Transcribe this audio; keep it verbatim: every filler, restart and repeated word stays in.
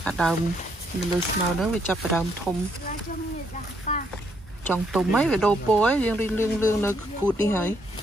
អាដើមនៅលើស្មៅហ្នឹងវាចាប់ផ្ដើមធំចង់ទុំហើយវាដូរពណ៌ហើយយើងរីលឿងលឿងនៅគូតនេះហើយ។